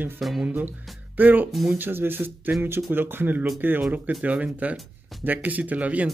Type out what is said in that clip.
Inframundo. Pero muchas veces ten mucho cuidado con el bloque de oro que te va a aventar, ya que si te lo avienta,